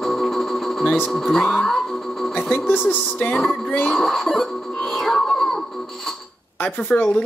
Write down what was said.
Nice green. I think this is standard green. I prefer a little